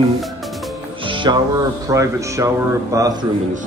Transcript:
Shower, private shower, bathroom and